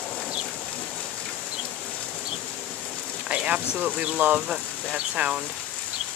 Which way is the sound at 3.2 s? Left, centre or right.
Right.